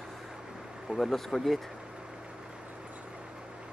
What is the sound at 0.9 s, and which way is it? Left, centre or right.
Speech, centre.